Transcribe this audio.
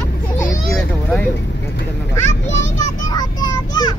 Tape की वजह से हो रहा है, घर पे चलना। आप यही कहते होते हो क्या?